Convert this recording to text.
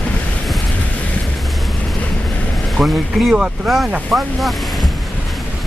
Con el crío atrás en la espalda.